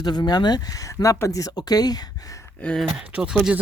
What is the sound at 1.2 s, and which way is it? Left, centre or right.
Speech, left.